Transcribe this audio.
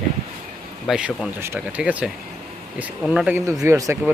2250 টাকা, ঠিক আছে। ওড়নাটা কিন্তু ভিউয়ার্স একেবারে।